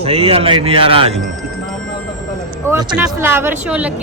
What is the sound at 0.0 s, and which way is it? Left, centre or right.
A man's voice, right.